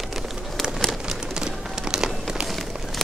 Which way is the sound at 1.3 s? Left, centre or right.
Centre.